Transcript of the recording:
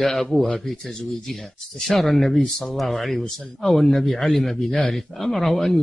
أبوها في تزويجها، استشار النبي صلى الله عليه وسلم أو النبي علم بذلك فأمره أن.